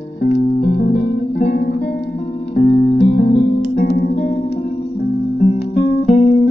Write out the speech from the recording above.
(no speech)